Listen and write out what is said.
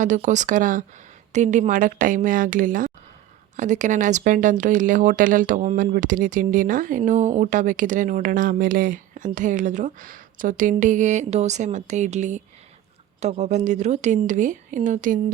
ಅದಕ್ಕೋಸ್ಕರ ತಿಂಡಿ ಮಾಡೋಕ್ಕೆ ಟೈಮೇ ಆಗಲಿಲ್ಲ. ಅದಕ್ಕೆ ನನ್ನ ಹಸ್ಬೆಂಡ್ ಅಂದರು, ಇಲ್ಲೇ ಹೋಟೆಲಲ್ಲಿ ತೊಗೊಂಬಂದ್ಬಿಡ್ತೀನಿ ತಿಂಡಿನ, ಇನ್ನು ಊಟ ಬೇಕಿದ್ದರೆ ನೋಡೋಣ ಆಮೇಲೆ ಅಂತ ಹೇಳಿದ್ರು. ಸೊ ತಿಂಡಿಗೆ ದೋಸೆ ಮತ್ತು ಇಡ್ಲಿ ತೊಗೊಬಂದಿದ್ರು, ತಿಂದ್ವಿ. ಇನ್ನು ತಿಂದು.